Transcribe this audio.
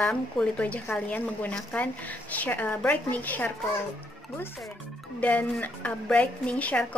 Kulit wajah kalian menggunakan Brightening Charcoal Glycerin. Dan Brightening Charcoal.